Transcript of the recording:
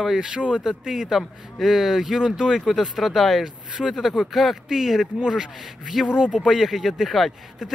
Что это ты там ерундой какой-то страдаешь? Что это такое? Как ты, говорит, можешь в Европу поехать отдыхать? Ты